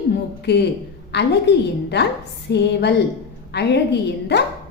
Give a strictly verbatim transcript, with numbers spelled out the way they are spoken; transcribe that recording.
மூக்கு. அலகு என்றால் சேவல், அழகு என்றால்.